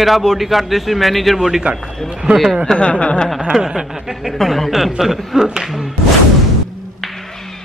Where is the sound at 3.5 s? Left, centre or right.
Centre.